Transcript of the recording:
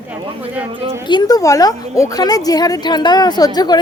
কিন্তু বলো, ওখানে যে হারে ঠান্ডা সহ্য করে।